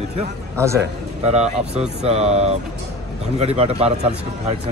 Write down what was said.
थियो। हजुर। तर अफसोस, धनगढीबाट 12:40को फ्लाइट।